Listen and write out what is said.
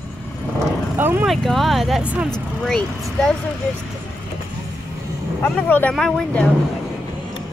Oh my god, that sounds great. Those are just... I'm gonna roll down my window.